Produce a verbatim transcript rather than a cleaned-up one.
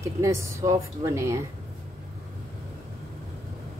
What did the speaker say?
कितने सॉफ्ट बने हैं।